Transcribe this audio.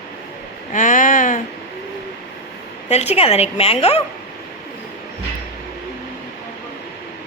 తెలుసు కదా నీకు మ్యాంగో?